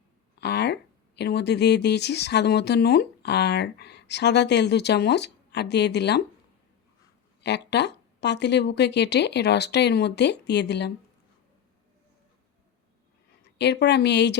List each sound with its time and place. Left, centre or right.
0.3 s speech: left
7.4 s speech: left
13.6 s speech: left